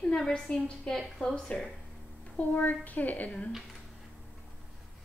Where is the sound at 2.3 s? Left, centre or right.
Left.